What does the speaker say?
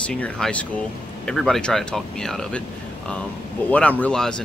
Senior in high school. Everybody tried to talk me out of it. But what I'm realizing